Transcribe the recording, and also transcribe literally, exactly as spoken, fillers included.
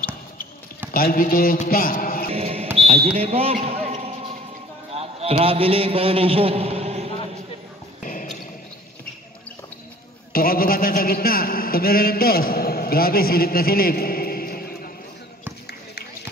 Calvin pa. Ajinay mo. Traveling violation. Tukabugatan sa gitna. Tumira ng dos. Grabe, silip na silip.